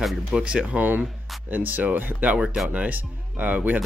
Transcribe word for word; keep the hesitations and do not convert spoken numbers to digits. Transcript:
Have your books at home, and so that worked out nice. Uh, we have